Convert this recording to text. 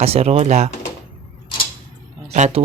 kaserola. At